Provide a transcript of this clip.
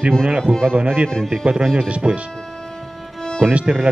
Tribunal ha juzgado a nadie 34 años después. Con este relato.